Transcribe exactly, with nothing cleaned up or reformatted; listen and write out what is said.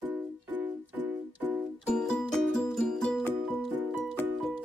(no speech)